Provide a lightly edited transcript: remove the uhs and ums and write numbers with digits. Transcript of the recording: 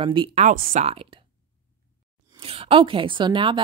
From the outside. Okay, so now that